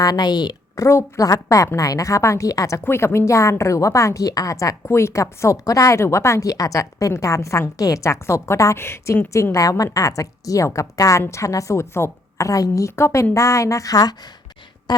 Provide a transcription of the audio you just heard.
ในรูปลักษณ์แบบไหนนะคะ บางทีอาจจะคุยกับวิญญาณ หรือว่าบางทีอาจจะคุยกับศพก็ได้ หรือว่าบางทีอาจจะเป็นการสังเกตจากศพก็ได้ จริง ๆ แล้วมันอาจจะเกี่ยวกับการชันสูตรศพอะไรงี้ก็เป็นได้นะคะ แต่